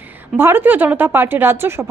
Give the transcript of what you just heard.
ভারতীয় জনতা পার্টির রাজ্য।